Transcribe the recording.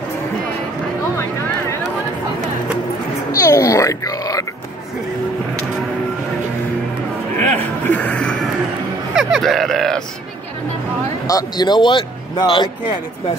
Oh my god, I don't want to see that. Oh my god. Yeah. Badass. You know what? No, I can't. It's messed